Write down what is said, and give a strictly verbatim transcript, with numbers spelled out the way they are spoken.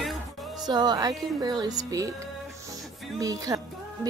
So I can barely speak because.